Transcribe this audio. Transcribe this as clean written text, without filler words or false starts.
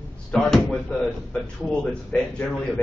Starting with a tool that's generally available.